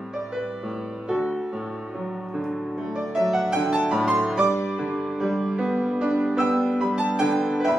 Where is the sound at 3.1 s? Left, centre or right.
Centre.